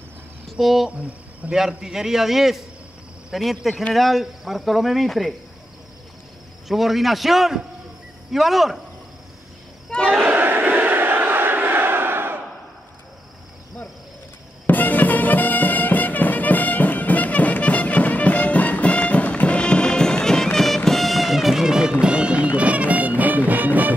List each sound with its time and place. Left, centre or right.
0.5 s speech: centre
0.8 s speech: right
1.5 s a man's voice: centre
6.7 s speech: centre
9.8 s crowd: centre
10.2 s crowd: right
14.7 s music: left; by 23.9 s right